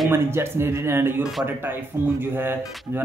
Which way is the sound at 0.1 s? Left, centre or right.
Right.